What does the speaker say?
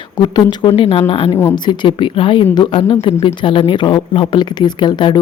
గుర్తుంచుకోండి నాన్న అని వంశీ చెప్పి రా ఇందు అన్నం తినిపించాలని లోపలికి తీసుకెళ్తాడు.